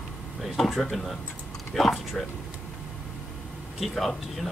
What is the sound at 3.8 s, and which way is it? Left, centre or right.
Speech, centre.